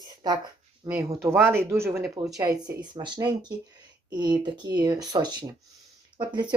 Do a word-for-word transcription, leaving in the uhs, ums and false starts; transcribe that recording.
Так ми готували, і дуже вони получаються і смачненькі, і такі сочні. От для цього.